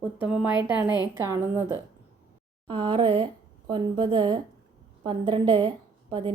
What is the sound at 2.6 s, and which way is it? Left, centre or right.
A woman's voice, right.